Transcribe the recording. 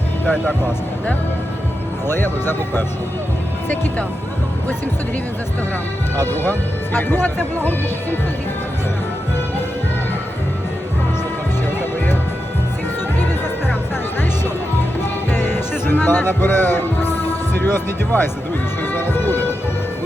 І та класно. Да? Але я би взяв би першу. Це кета. 800 гривень за 100 грам. А друга? А друга це була горбуша, 700 гривень за 100 грам. Що там ще у тебе є? 700 гривень за 100 грам. Саныч, знаєш що? Ще ж у мене Світлана бере серйозні девайси, друзі, що зараз буде?